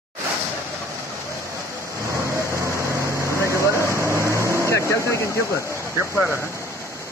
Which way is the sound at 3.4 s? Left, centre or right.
Right.